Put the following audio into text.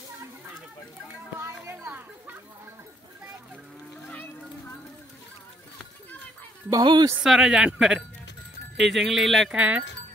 बहुत सारा जानवर, ये जंगली इलाका है।